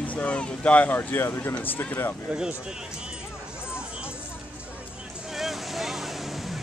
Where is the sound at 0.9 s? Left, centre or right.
Left.